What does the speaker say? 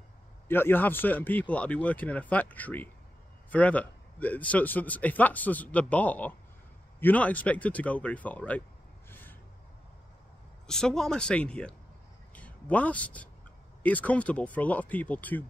You'll have certain people that'll be working in a factory forever. So if that's the bar, you're not expected to go very far, right? So what am I saying here? Whilst it's comfortable for a lot of people to